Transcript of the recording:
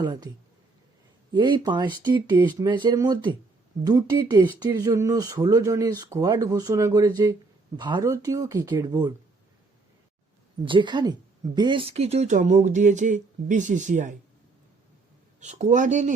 এই 5টি টেস্ট ম্যাচের মধ্যে দুটি টেস্টের জন্য 16 জনের স্কোয়াড ঘোষণা করেছে ভারতীয় ক্রিকেট বোর্ড, যেখানে বেশ কিছু চমক দিয়েছে বিসিসিআই। স্কোয়াডে নেই।